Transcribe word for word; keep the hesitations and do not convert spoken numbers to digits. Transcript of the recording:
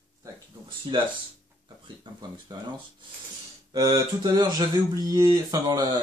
Tac, donc Silas a pris un point d'expérience. Euh, tout à l'heure, j'avais oublié, enfin dans la...